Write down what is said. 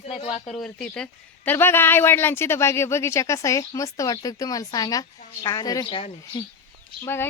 नाहीत वाकरवरती इथं. तर बघा, आई वडिलांची इथं बगीचा कसा आहे, मस्त वाटतो तुम्हाला सांगा. छान आहे, छान आहे. बघा.